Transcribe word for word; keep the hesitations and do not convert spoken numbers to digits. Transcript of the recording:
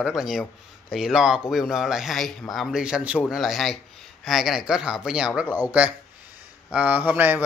Rất là nhiều. Thì loa của Pioneer lại hay mà âm ly Sansui nó lại hay, hai cái này kết hợp với nhau rất là ok. À, hôm nay.